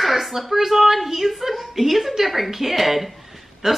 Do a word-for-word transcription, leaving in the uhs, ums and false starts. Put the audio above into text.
Slippers on, he's a, he's a different kid. Those